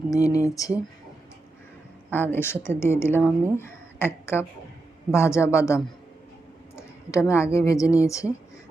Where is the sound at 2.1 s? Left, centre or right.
Centre.